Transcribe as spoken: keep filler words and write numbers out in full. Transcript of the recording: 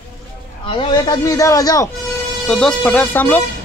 आ जाओ, एक आदमी इधर आ जाओ। तो दोस्त फटाफट से हम लोग।